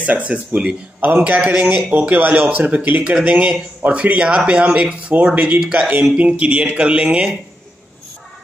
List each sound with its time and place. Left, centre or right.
0.0 s speech: right
1.4 s speech: centre
2.0 s speech: right